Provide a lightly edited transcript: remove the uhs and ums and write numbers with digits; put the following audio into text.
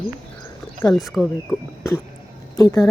ಕಲಿಸ್ಕೋಬೇಕು ಈ ಥರ.